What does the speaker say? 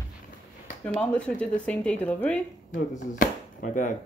Your mom literally did the same day delivery? No, this is my dad.